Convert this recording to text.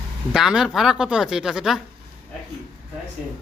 দামের ফারাক কত আছে এটা সেটা? একই, প্রায় সেম।